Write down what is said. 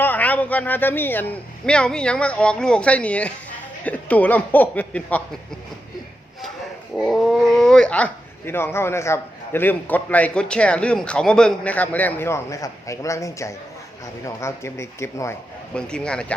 หาเบิ่งก่อนหาถ้ามีอันแมวมีหยังมาออกลูกใส่นี่ ตู้ลำโพงพี่น้อง โอ้ยอ่ะพี่น้องเข้านะครับ อย่าลืมกดไลค์กดแชร์ลืมเขามาเบิ่งนะครับมาแรงพี่น้องนะครับให้กำลังแรงใจพาพี่น้องเข้าเก็บเล็กเก็บหน่อยเบิ่งทีมงานอาจารย์